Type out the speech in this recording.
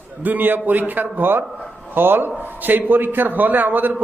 দুনিয়া পরীক্ষার ঘর, হল, সেই পরীক্ষার হলে আমাদের।